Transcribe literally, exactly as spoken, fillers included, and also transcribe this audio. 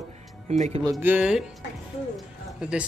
And make it look good. This